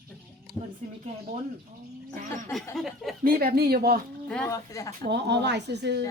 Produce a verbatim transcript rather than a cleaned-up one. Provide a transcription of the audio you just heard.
เพิ่นสิมีแก้บน จ้า มีแบบนี้อยู่บ่ บ่จ้ะ บ่อ๋อไหว้ซื่อๆ